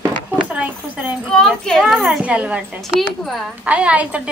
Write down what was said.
खुश रही, खुश रही बिटिया। का हाल चाल बाटे? ठीक बा। आइ आई तो।